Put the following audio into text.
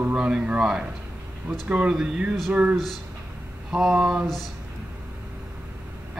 Running right. Let's go to the users, Haas,